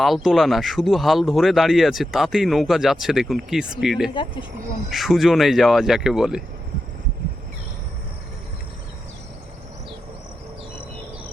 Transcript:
হাল তোলা না, শুধু হাল ধরে দাঁড়িয়ে আছে, তাতেই নৌকা যাচ্ছে। দেখুন কি স্পিডে, সুজনে যাওয়া যাকে বলে।